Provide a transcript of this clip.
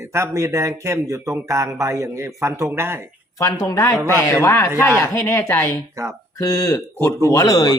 ถ้ามีแดงเข้มอยู่ตรงกลางใบอย่างนี้ ฟันธงได้ ฟันธงได้แต่ว่าถ้าอยากให้แน่ใจ ครับ คือขุดหัวเลย